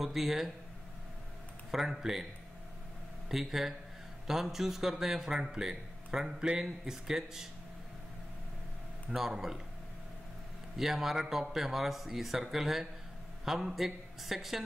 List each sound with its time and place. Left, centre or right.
0.0 s speech: centre
1.7 s speech: centre
3.3 s speech: centre
9.1 s speech: centre
10.8 s speech: centre